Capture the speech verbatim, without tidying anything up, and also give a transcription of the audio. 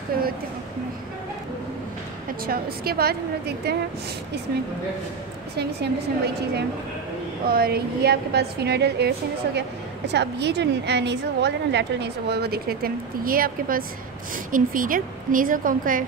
होते हैं। अच्छा, उसके बाद हम लोग देखते हैं इसमें इसमें भी same to same वही चीज़ें हैं। और ये आपके पास स्फीनॉइडल एयर साइनस हो गया। अच्छा, अब ये जो नेज़ल वॉल है ना, lateral nasal wall, वो देख लेते हैं। तो ये आपके पास inferior nasal concha है।